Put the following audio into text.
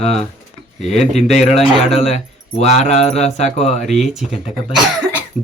ಏನ್ ತಿಂದೆ ಇರೋಳಂಗೆ ಆಡಲ್ಲ. ವಾರ ಆದ್ರ ಸಾಕು ರೀ, ಚಿಕನ್ ತಕಬ.